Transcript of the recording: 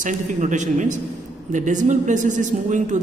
Scientific notation means the decimal places is moving to